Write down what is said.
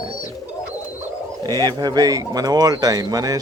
এভাবেই মানে all time, মানে।